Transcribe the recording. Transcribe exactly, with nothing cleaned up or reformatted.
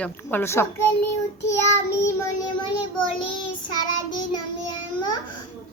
বলো সব। সকালে উঠে আমি মনে মনে বলি, সারাদিন আমি আমার।